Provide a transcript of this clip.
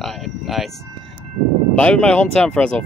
Alright, nice. Live in my hometown, Fresno.